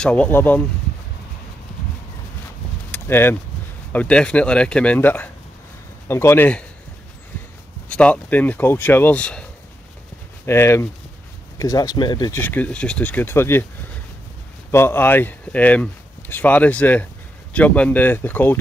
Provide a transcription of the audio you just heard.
A Wurtleburn. I would definitely recommend it. I'm going to start doing the cold showers, because that's meant to be just good. It's just as good for you. But as far as the jumping in the cold